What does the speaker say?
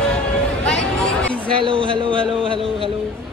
Hello hello hello hello hello.